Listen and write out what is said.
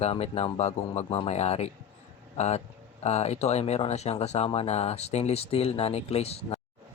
Gamit ng bagong magmamay-ari. At ito ay meron na siyang kasama na stainless steel na necklace.